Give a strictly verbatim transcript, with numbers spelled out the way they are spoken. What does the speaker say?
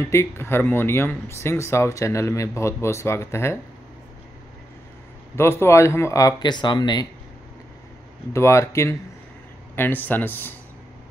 Antique harmonium Singh साहब channel में बहुत बहुत स्वागत है। दोस्तों, आज हम आपके सामने द्वारकिन एंड सन्स।